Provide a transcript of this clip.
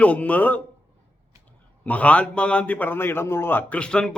ഒന്ന് മഹാത്മാഗാന്ധി പിറന്ന ഇടം എന്നുള്ളതാണ്. കൃഷ്ണൻ.